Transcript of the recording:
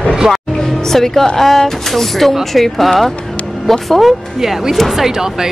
Right. So we got a Stormtrooper waffle. Yeah, we did say Darth Vader.